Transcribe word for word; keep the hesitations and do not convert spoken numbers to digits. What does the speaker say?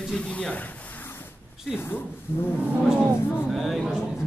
Ce-i din iad? Știți, nu? Nu. Nu știți. Ei, nu știți.